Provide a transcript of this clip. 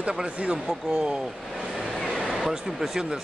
¿Qué te ha parecido un poco? ¿Cuál es tu impresión del